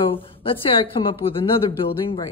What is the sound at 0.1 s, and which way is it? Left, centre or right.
A woman's voice, left.